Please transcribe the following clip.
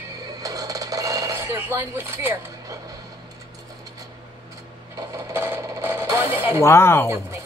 They're blind with fear. One enemy. Wow.